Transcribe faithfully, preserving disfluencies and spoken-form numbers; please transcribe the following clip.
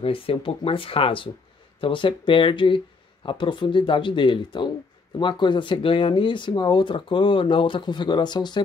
Vai ser um pouco mais raso. Então você perde a profundidade dele. Então, uma coisa você ganha nisso, uma outra cor, na outra configuração você